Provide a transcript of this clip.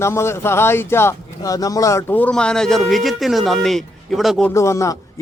നമ്മൾ സഹായിച്ച നമ്മളെ ടൂർ മാനേജർ വിജിത്തിന് നന്ദി. ഇവിടെ കൊണ്ടുവന്ന.